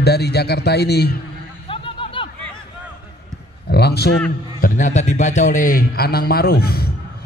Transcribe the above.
Dari Jakarta ini langsung ternyata dibaca oleh Anang Maruf.